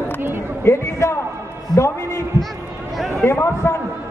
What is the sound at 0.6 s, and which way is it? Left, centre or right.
A man's voice, left.